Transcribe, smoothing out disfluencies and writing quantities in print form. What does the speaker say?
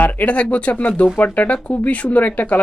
আর এটা থাকবে হচ্ছে আপনার দোপাট্টাটা, খুবই সুন্দর একটা কালার।